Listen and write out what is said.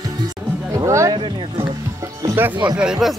I bèss, Pascal, i bèss.